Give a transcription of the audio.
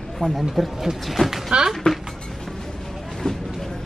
130. Ha?